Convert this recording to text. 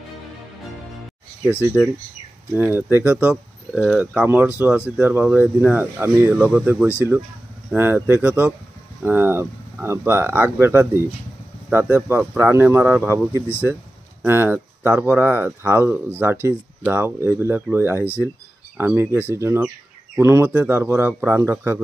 President, তেখেতক কামৰ চোৱা চিতাৰ বাবে এদিনা আমি লগতে গৈছিলোঁ। তেখেতক আগবেটা দি তাতে প্ৰাণে মাৰাৰ ভাবুকি দিছে। তাৰ পৰা ধাও, জাঠি, দাও এইবিলাক লৈ আহিছিল। আমি প্ৰেচিডেণ্টক কোনোমতে তাৰ পৰা প্ৰাণ ৰক্ষা।